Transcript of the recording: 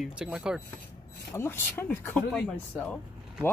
Take my card. I'm not trying to go by myself. Why?